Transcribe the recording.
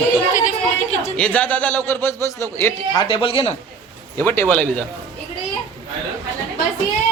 ये जा जा जा लवकर, बस बस लवकर. ये, हा टेबल घे ना. हे बघ, टेबल आहे बिजा. इकडे ये, बस ये.